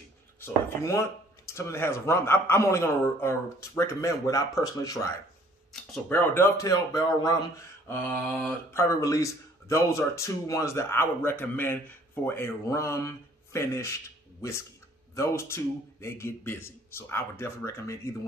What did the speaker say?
So if you want something that has a rum, I'm only going to recommend what I personally tried. So Barrell Dovetail, Barrell Rum, Private Release, those are two ones that I would recommend for a rum finished whiskey. Those two, they get busy. So I would definitely recommend either one.